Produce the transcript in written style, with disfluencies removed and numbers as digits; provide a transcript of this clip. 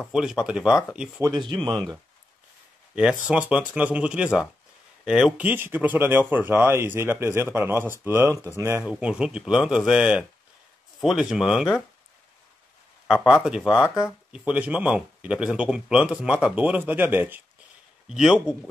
Folhas de pata de vaca e folhas de manga. Essas são as plantas que nós vamos utilizar. O kit que o professor Daniel Forjaz ele apresenta para nós as plantas, né? O conjunto de plantas é folhas de manga, a pata de vaca e folhas de mamão. Ele apresentou como plantas matadoras da diabetes. E eu